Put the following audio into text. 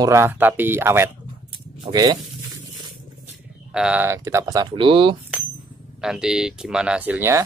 Murah tapi awet. Oke, kita pasang dulu, nanti gimana hasilnya.